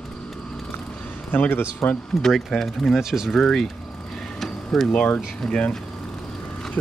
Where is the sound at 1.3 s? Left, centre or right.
Left.